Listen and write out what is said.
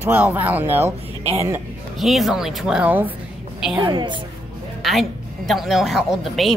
12, I don't know. And he's only 12, and I don't know how old the baby.